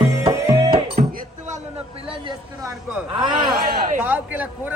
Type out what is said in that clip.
ఎత్తు వాళ్ళు ఉన్న పిల్లని చేసుకున్నావు అనుకో, పావు కిలో కూర.